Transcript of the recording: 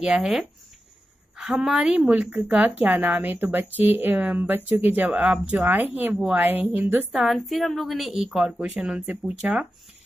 गया है, हमारे मुल्क का क्या नाम है? तो बच्चों के जवाब जो आए हैं वो आए हैं हिंदुस्तान। फिर हम लोगों ने एक और क्वेश्चन उनसे पूछा।